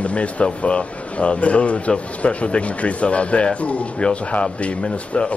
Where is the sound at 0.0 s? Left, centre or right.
Left.